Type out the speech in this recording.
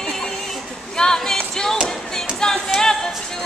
Got me doing things I never do.